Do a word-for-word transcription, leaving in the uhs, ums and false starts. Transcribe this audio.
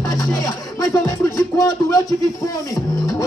Tá cheia, mas eu lembro de quando eu tive fome.